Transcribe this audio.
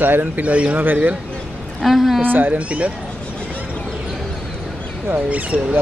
Iron pillar, you know very well. It's iron pillar. Yeah, it's